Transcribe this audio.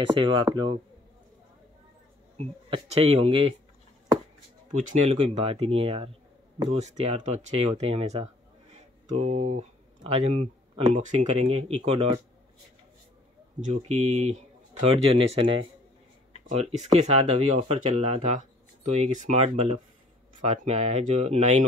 कैसे हो आप लोग? अच्छे ही होंगे, पूछने वाली कोई बात ही नहीं है यार। दोस्त यार तो अच्छे ही होते हैं हमेशा। तो आज हम अनबॉक्सिंग करेंगे इको डॉट, जो कि थर्ड जनरेशन है, और इसके साथ अभी ऑफ़र चल रहा था तो एक स्मार्ट बल्ब साथ में आया है जो 9।